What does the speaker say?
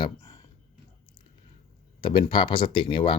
ครับ แต่เป็นพระพลาสติกเนี่ยวาง